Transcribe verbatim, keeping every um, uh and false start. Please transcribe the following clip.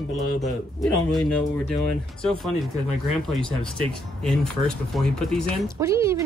Below, but we don't really know what we're doing. It's so funny because my grandpa used to have stakes in first before he put these in. What do you even